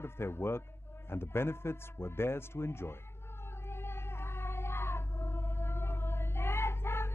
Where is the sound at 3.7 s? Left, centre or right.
Left.